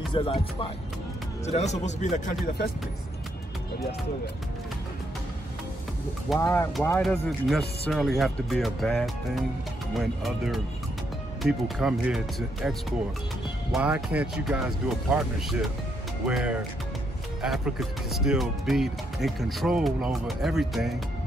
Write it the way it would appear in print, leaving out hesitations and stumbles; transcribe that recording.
Visas are expired. So they're not supposed to be in the country in the first place. But they are still there. Why does it necessarily have to be a bad thing when other people come here to export? Why can't you guys do a partnership where Africa can still be in control over everything?